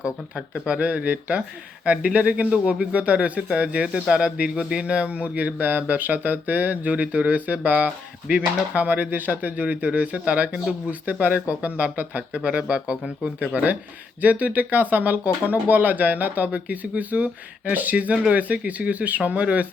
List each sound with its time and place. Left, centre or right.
0.3 s speech: right